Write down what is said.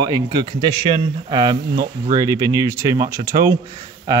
In good condition, not really been used too much at all.